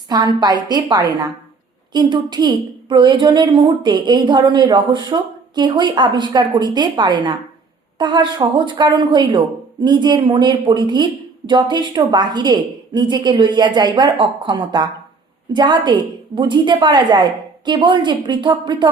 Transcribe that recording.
স্থান পাইতে পারে না। কিন্তু ঠিক প্রয়োজনের মুহূর্তে এই ধরনের রহস্য কেহই আবিষ্কার করিতে পারে না। তাহার সহজ কারণ হইল নিজের মনের পরিধির যথেষ্ট বাহিরে নিজেকে লইয়া যাইবার অক্ষমতা, যাহাতে বুঝিতে পারা যায় কেবল যে পৃথক পৃথক।